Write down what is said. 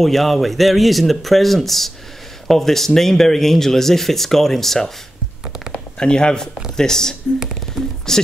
Yahweh. There he is in the presence of this name-bearing angel as if it's God himself. And you have this